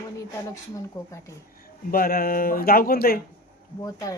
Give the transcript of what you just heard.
Vanita Laxman Kokate. बरं, गाव कोणतं आहे? बोताळ.